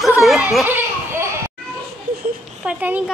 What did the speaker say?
पता नहीं।